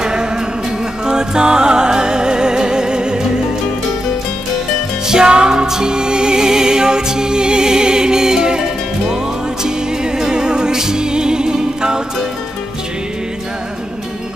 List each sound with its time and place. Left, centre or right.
0.0 s music: centre
5.0 s music: centre
10.1 s music: centre